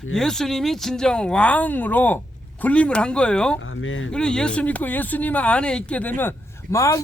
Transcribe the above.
예수님이 진정 왕으로 군림을 한 거예요. 아멘. 그리고 예수 믿고 예수님 안에 있게 되면.